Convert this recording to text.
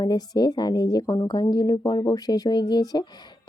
আমাদের শেষ। আর এই যে কনকাঞ্জলি পর্ব শেষ হয়ে গিয়েছে।